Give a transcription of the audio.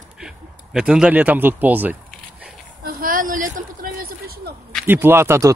Это надо летом тут ползать. Ага, но летом по траве запрещено. И плата тут.